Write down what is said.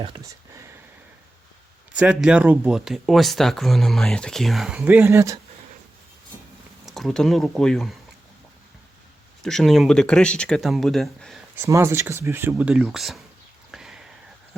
Хтось. Це для роботи. Ось так воно має такий вигляд. Крутану рукою. Тут ще на ньому буде кришечка, там буде смазочка собі, все буде люкс.